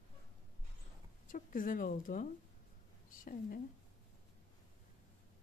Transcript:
Çok güzel oldu. Şöyle.